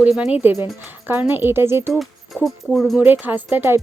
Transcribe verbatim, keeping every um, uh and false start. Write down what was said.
পরিমাণেই দেবেন, কারণ এটা যেহেতু খুব কুড়মুড়ে খাস্তা টাইপ।